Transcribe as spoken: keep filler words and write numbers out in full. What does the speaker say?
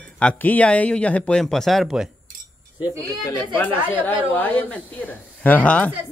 Aquí ya ellos ya se pueden pasar, pues. Sí, porque sí, que les van a hacer algo ahí es mentira. Ajá.